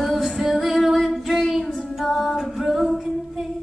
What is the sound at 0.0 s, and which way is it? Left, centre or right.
Female singing, centre.